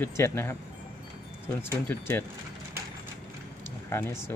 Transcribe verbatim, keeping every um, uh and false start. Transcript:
จุดเจ็ด นะครับ ศูนย์ ศูนย์จุดเจ็ด ราคานี้